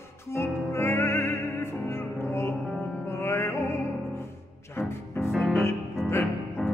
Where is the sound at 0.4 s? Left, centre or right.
Left.